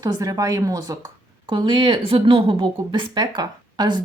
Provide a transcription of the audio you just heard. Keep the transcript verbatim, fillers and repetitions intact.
Зриває мозок. Коли з одного боку безпека, а з